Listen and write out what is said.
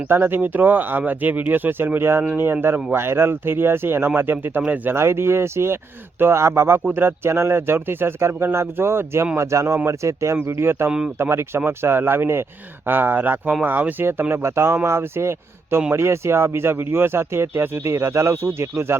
જાણતા નથી મિત્રો. આ જે વિડીયો સોશિયલ મીડિયાની અંદર વાયરલ થઈ રહ્યા છે એના માધ્યમથી તમને જણાવી દઈએ છીએ. તો આ બાબા કુદરત ચેનલને જરૂરથી સબસ્ક્રાઈબ કરી નાખજો. જેમ જાણવા મળશે તેમ વિડીયો તમારી સમક્ષ લાવીને રાખવામાં આવશે, તમને બતાવવામાં આવશે. તો મળીએ છીએ આ બીજા વિડીયો સાથે, ત્યાં સુધી રજા લઉં છું. જેટલું જાણવા.